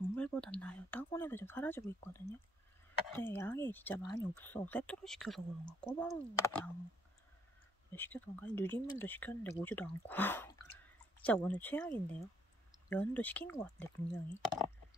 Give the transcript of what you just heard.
국물보단 나아요. 땅콩냄새 좀 사라지고 있거든요. 근데 양이 진짜 많이 없어. 세트로 시켜서 그런가? 꿔바로 양으로 시켜서 그런가? 뉴진면도 시켰는데 오지도 않고. 진짜 오늘 최악인데요. 면도 시킨 것 같은데 분명히.